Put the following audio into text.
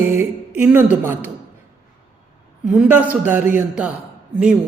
ಇನ್ನೊಂದು ಮಾತು, ಮುಂಡಾಸುಧಾರಿ ಅಂತ ನೀವು.